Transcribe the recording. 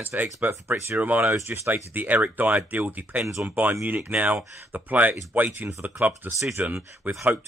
Transfer expert Fabrizio Romano has just stated the Eric Dier deal depends on Bayern Munich now. The player is waiting for the club's decision with hope.